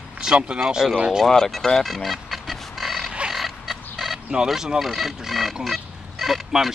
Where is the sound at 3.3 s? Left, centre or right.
Centre.